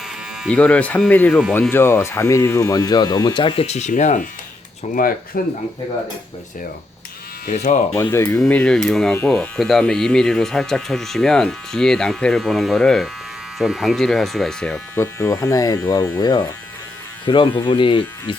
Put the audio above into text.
이거를 3mm로 먼저 4mm로 먼저 너무 짧게 치시면 정말 큰 낭패가 될 수가 있어요. 그래서 먼저 6mm를 이용하고 그 다음에 2mm로 살짝 쳐주시면 뒤에 낭패를 보는 거를 좀 방지를 할 수가 있어요. 그것도 하나의 노하우고요. 그런 부분이.